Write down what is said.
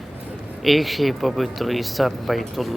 এই সেই পবিত্র স্থান বাইতুল্লাহ।